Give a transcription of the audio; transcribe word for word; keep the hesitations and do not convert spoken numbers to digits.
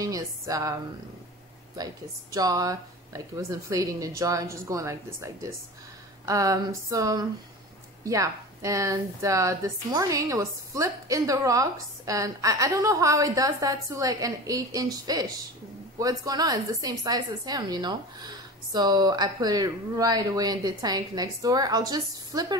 His um, like his jaw, like it was inflating the jaw and just going like this, like this. Um, so yeah, and uh, this morning it was flipped in the rocks, and I, I don't know how it does that to like an eight inch fish. What's going on? It's the same size as him, you know? So I put it right away in the tank next door. I'll just flip it.